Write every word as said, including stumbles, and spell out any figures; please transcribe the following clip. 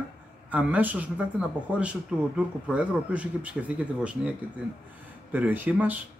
αμέσως μετά την αποχώρηση του Τούρκου Προέδρου, ο οποίος είχε επισκεφθεί και τη Βοσνία και την περιοχή μας.